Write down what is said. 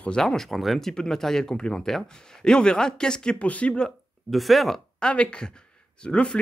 Armes, je prendrai un petit peu de matériel complémentaire et on verra qu'est-ce qui est possible de faire avec le